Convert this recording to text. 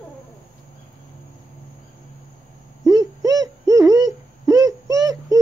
(no speech)